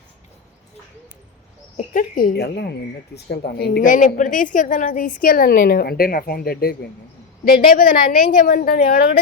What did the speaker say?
ఎక్కడికి? వెళ్దాం, నిన్ను తీసుకెళ్తాను ఇంటికి. నేను ఎప్పుడు తీసుకెళ్తానో తీసుకెళ్ళను నేను. అంటే నా ఫోన్ డెడ్ అయిపోయింది. డెడ్ అయిపోతే నన్ను ఏం చేయమంటాను? ఎవడో కూడా.